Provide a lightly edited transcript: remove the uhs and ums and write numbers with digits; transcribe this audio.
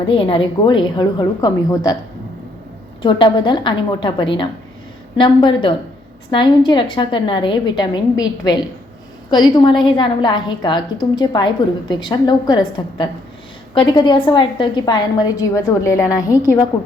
येणारे गोळे हळूहळू कमी होतात. छोटा बदल आणि मोठा परिणाम. नंबर 2, स्नायूंची रक्षा करणारे व्हिटॅमिन B12. कधी तुम्हाला हे जाणवलं आहे का की तुमचे पाय पूर्वीपेक्षा लवकरच थकतात? कधी कधी असं वाटतं की पायांमध्ये जीवच उरलेला नाही किंवा.